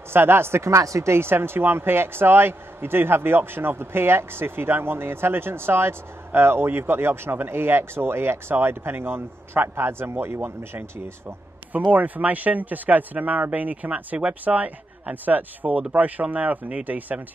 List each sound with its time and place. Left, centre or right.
0.1 s speech: right
0.7 s speech: right
10.8 s speech: right